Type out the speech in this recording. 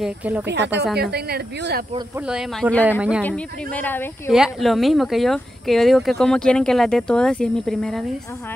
Qué es lo que está pasando. Fíjate vos que yo estoy nerviosa por lo de mañana. Por lo de mañana. Porque es mi primera vez que yo voy a Ya, lo mismo que yo digo que cómo quieren que las dé todas si es mi primera vez. Ajá.